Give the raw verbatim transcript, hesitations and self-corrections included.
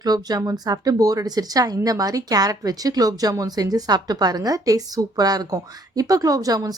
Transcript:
குலோப் ஜாமுன் சாப்பிட்டு போர் அடிச்சிருச்சா? இந்த மாதிரி கேரட் வச்சு குலோப் ஜாமுன் செஞ்சு சாப்பிட்டு பாருங்கள், டேஸ்ட் சூப்பராக இருக்கும். இப்போ குலோப் ஜாமுன்.